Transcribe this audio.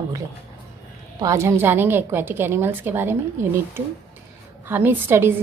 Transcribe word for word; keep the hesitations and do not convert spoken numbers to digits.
भूलें। तो आज हम जानेंगे एक्वेटिक एनिमल्स के बारे में, unit two. Hamid studies.